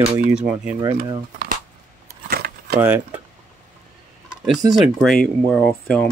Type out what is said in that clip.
Able to use one hand right now. But this is a great werewolf film.